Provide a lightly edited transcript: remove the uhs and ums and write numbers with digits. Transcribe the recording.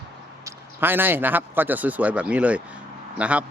ภายในนะครับก็จะสวยๆแบบนี้เลย นะครับ